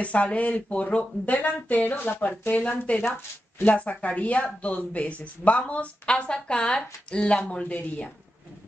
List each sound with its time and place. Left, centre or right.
0.0 s speech: left
2.9 s speech: left